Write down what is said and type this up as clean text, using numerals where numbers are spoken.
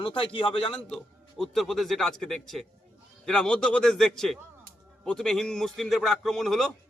অন্যথায় কি হবে জানেন তো? উত্তরপ্রদেশ যেটা আজকে দেখছে, যেটা মধ্যপ্রদেশ দেখছে, প্রথমে হিন্দু মুসলিমদের উপর আক্রমণ হলো।